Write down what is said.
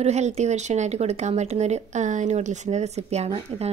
ഒരു ഹെൽത്തി വെർഷനായിട്ട് കൊടുക്കാൻ പറ്റുന്നൊരു നൂഡിൽസിന്റെ റെസിപ്പിയാണ്. ഇതാണ്.